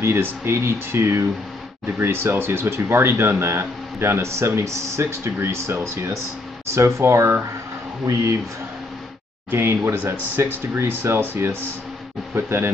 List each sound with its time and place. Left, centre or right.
0.0 s speech: right
9.5 s speech: right